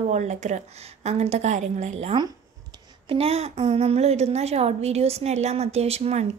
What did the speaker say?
വാൾ decker അങ്ങനത്തെ കാര്യങ്ങളെല്ലാം. പിന്നെ നമ്മൾ ഇടുന്ന ഷോർട്ട് വീഡിയോസിനെല്ലാം അത്യാവശ്യം 1K.